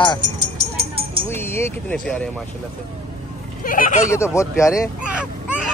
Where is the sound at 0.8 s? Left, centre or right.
Centre.